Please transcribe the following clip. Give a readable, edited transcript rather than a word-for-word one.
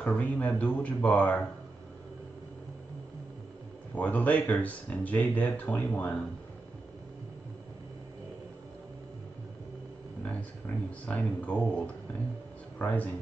Kareem Abdul-Jabbar for the Lakers and JDeb 21. Nice Kareem, signing gold. Eh? Surprising.